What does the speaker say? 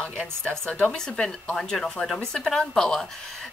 And stuff. So don't be sleeping on Jennifer, don't be sleeping on Boa.